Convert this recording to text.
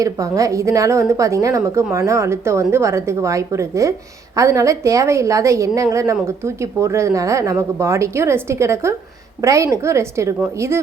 இருப்பாங்க. இதனால வந்து பார்த்திங்கன்னா நமக்கு மன அழுத்தம் வந்து வர்றதுக்கு வாய்ப்பு இருக்குது. அதனால தேவையில்லாத எண்ணங்களை நமக்கு தூக்கி போடுறதுனால நமக்கு பாடிக்கும் ரெஸ்ட்டு கிடக்கும், பிரெயினுக்கும் ரெஸ்ட் இருக்கும். இது.